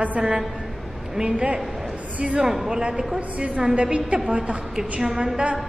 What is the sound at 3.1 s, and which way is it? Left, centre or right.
A woman's voice, right.